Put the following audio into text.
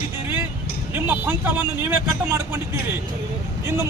ಇದ್ದೀರಿ. ನಿಮ್ಮ ಪಂಕವನ್ನು ನೀವೇ ಕಟ್ಟು ಮಾಡಿಕೊಂಡಿದ್ದೀರಿ. ಇನ್ನು.